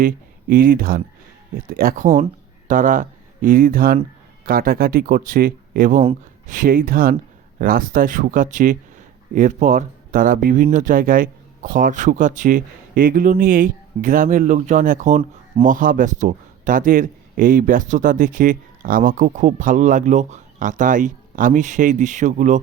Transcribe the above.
ইরি ধান। এখন তারা ইরি ধান কাটাকাটি করছে এবং সেই ধান রাস্তায় শুকাচ্ছে। এরপর তারা বিভিন্ন জায়গায় খড় শুকাচ্ছে। এগুলো নিয়েই গ্রামের লোকজন এখন মহাব্যস্ত। তাদের এই ব্যস্ততা দেখে আমাকেও খুব ভালো লাগলো, তাই আমি সেই দৃশ্যগুলো।